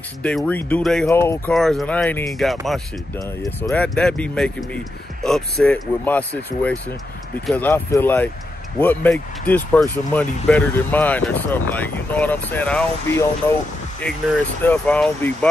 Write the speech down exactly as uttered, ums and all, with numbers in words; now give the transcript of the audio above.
They redo their whole cars and I ain't even got my shit done yet. So that, that be making me upset with my situation because I feel like what make this person money better than mine or something. Like, you know what I'm saying? I don't be on no ignorant stuff. I don't be